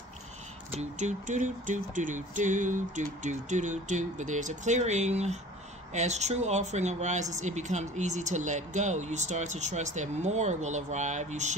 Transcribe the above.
Do, do, do, do, do, do, do, do, do, do, do, do. But there's a clearing. As true offering arises, it becomes easy to let go. You start to trust that more will arrive. You